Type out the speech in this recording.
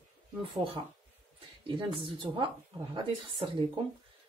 منفوخه. الا نزلتوها راه غادي تخسر لكم.